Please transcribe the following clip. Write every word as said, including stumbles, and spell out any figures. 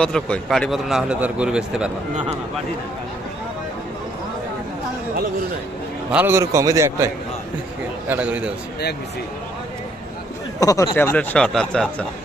পত্র কই? পাটিপত্র না হলে তো আর গরু বেচতে পারবে না। না না, পাটি না, ভালো গরু নাই। ভালো গরু কম, এই যে একটাই একটা গরু দেওয়া। এক বেশি। ও, ট্যাবলেট শর্ট। আচ্ছা আচ্ছা।